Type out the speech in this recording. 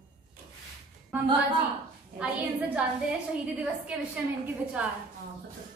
ममता जी, आइए इनसे जानते हैं शहीदी दिवस के विषय में इनके विचार।